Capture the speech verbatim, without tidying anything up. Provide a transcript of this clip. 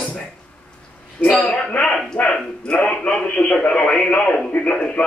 Respect. So, No, none, none, none. No, no disrespect at all. He knows. He's not, it's not.